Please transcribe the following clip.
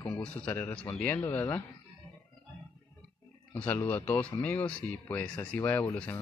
Con gusto estaré respondiendo, ¿verdad? Un saludo a todos, amigos, y pues así va evolucionando.